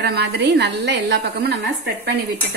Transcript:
மாதிரி நல்லா எல்லா பக்கமும் நம்ம ஸ்ப்ரெட் பண்ணி விட்டுட்டோம்.